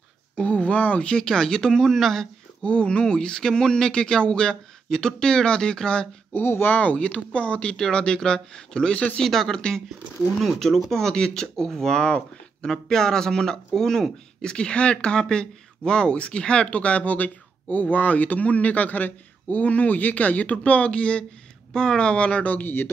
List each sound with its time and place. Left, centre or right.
0.4 s a sound: left
1.1 s speech: centre
2.6 s speech: left
6.3 s speech: left
6.7 s speech: left
8.9 s speech: left
9.2 s speech: centre
9.6 s speech: centre
10.4 s speech: centre; by 22.4 s left
22.4 s speech: left